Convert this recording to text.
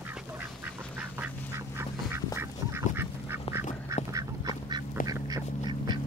(no speech)